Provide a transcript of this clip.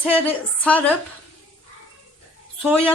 Sarıp soğuyan.